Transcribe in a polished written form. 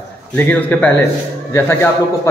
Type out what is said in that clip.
लेकिन उसके पहले जैसा कि आप लोग को